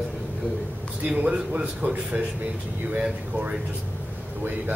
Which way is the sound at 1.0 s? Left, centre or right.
Right.